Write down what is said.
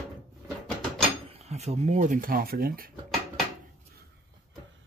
I feel more than confident.